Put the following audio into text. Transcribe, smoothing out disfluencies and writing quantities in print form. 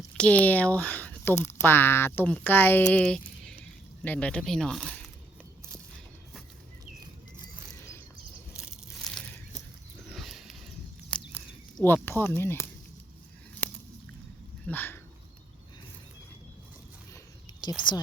แจ่ว ต้มปลา ต้มไก่ ได้เบิดเด้อพี่น้อง อวบพร้อมอยู่นี่ มา เก็บซอย